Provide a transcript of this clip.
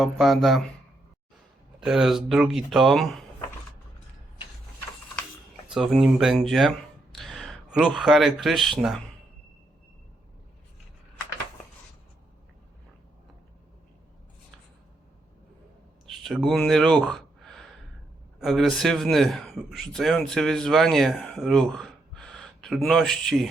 Opada. Teraz drugi tom. Co w nim będzie? Ruch Hare Krishna. Szczególny ruch. Agresywny, rzucający wyzwanie ruch. Trudności.